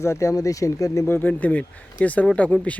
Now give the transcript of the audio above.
त्यामध्ये शेणखत, निंबळ पेंट, मीठ हे सर्व टाकून पिशवी.